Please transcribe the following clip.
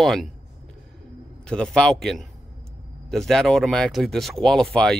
One to the Falcon, does that automatically disqualify